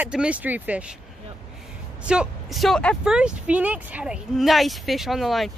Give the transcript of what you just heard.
The mystery fish. Yep. So at first Phoenix had a nice fish on the line.